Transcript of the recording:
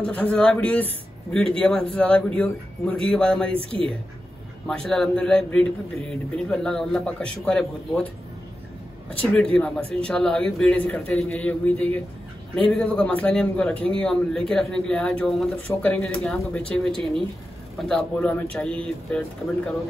मतलब सबसे ज़्यादा वीडियो इस ब्रीड दिया, सबसे ज़्यादा वीडियो मुर्गी के बाद हमारी इसकी है। माशाअल्लाह अल्हम्दुलिल्लाह ब्रीड पे ब्रीड पे अल्लाह पाक का शुक्र है, बहुत बहुत अच्छी ब्रीड दी हमारे पास। इंशाअल्लाह आगे ब्रीड ऐसी करते रहेंगे, ये उम्मीद है कि नहीं भी तो कोई मसला नहीं, हमको रखेंगे, हम लेके रखने के लिए आए, जो मतलब शौक करेंगे, लेकिन हमको बेचेंगे नहीं। मतलब आप बोलो हमें चाहिए, कमेंट करो।